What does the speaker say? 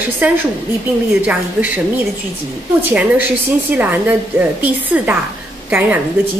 是35例病例的这样一个神秘的聚集。目前呢是新西兰的第四大感染的一个集。